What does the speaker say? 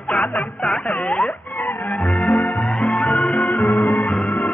लगता है।